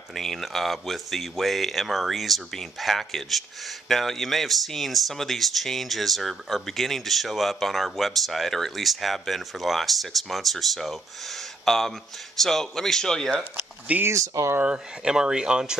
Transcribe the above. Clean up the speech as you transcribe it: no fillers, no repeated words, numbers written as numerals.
Happening with the way MREs are being packaged. Now, you may have seen some of these changes are beginning to show up on our website, or at least have been for the last 6 months or so. So let me show you. These are MRE